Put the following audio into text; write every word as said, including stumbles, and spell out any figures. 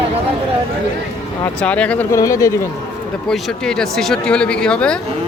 আচ্ছা, আর এক হাজার করে হলে দিয়ে দিবেন। এটা পঁয়ষট্টি, এটা ছেষট্টি হলে বিক্রি হবে।